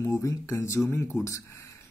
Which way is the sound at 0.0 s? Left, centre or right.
Left.